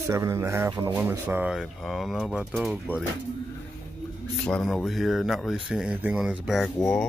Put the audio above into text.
7.5 on the women's side. I don't know about those, buddy. Sliding over here, not really seeing anything on this back wall.